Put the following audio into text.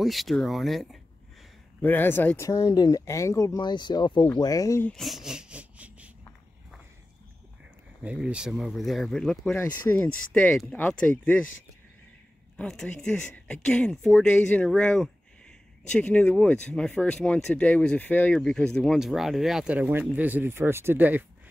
Oyster on it. But as I turned and angled myself away, maybe there's some over there, but look what I see instead. I'll take this. I'll take this. Again, 4 days in a row. Chicken of the woods. My first one today was a failure because the ones rotted out that I went and visited first today.